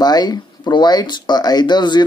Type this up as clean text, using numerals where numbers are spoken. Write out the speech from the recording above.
By provides either 0.